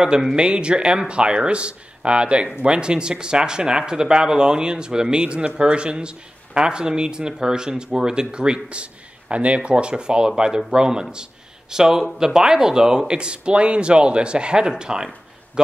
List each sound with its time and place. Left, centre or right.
0.0 s speech: centre